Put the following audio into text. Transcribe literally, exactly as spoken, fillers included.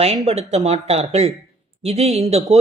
பயன்படுத்த மாட்டார்கள். இது இந்த.